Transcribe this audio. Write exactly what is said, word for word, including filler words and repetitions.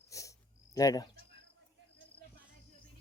લેડો.